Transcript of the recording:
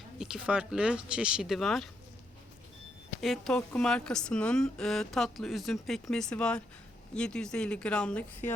İki farklı çeşidi var. Torku markasının tatlı üzüm pekmezi var. 750 gramlık fiyat.